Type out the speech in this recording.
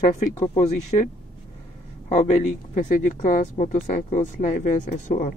Traffic composition, how many passenger cars, motorcycles, light vans, and so on.